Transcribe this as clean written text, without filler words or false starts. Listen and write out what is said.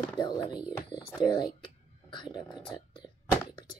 They'll let me use this. They're like kind of protective. Really protective.